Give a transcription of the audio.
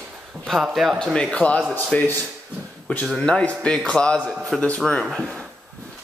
Popped out to make closet space, which is a nice big closet for this room.